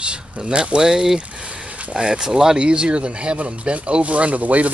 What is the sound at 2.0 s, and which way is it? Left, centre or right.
Speech, centre.